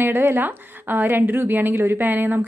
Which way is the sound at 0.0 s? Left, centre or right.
Right.